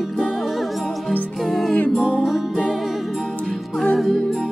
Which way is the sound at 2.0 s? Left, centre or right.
Right.